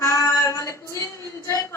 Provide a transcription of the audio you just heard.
আর মানে খুবই এনজয়।